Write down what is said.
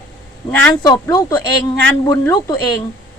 งานศพลูกตัวเอง งานบุญลูกตัวเอง